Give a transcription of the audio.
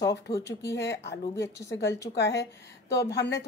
Soft हो चुकी है, आलू भी अच्छे से गल चुका है। तो अब हमने